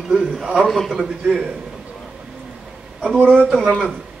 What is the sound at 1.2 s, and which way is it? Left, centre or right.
Speech, right.